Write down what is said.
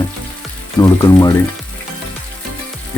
ನೋಡ್ಕೊಂಡು ಮಾಡಿ.